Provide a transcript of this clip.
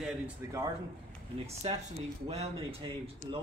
Out into the garden, an exceptionally well maintained.